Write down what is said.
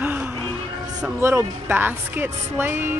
Some little basket sleighs.